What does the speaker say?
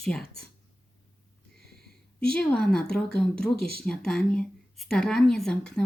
Świat. Wzięła na drogę drugie śniadanie, starannie zamknęła.